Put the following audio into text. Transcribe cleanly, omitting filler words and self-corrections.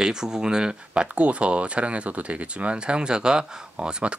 AF 부분을 맞고서 촬영해서도 되겠지만 사용자가 스마트.